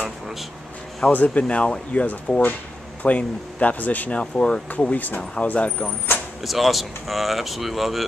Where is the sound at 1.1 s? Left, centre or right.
Left.